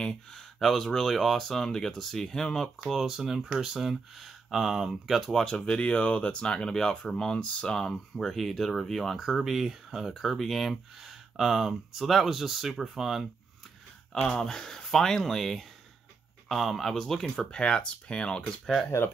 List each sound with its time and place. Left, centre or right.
0.0 s speech: centre
2.8 s speech: centre
5.5 s speech: left; by 13.3 s centre
14.2 s speech: centre
17.5 s speech: centre